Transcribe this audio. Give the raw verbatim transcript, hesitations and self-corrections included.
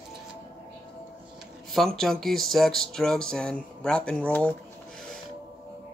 Funk Junkies, Sex, Drugs, and Rap and Roll.